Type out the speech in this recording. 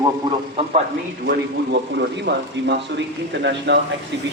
24 Mei 2025 di Mahsuri International Exhibition.